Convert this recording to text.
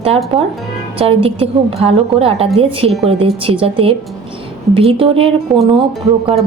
তারপর চারিদিক থেকে খুব ভালো করে আটা দিয়ে সিল করে দিচ্ছি, যাতে ভিতরের কোনো প্রকার।